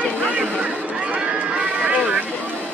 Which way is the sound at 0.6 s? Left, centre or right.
Right.